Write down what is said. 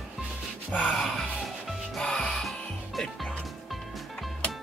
Pau, pau e pronto.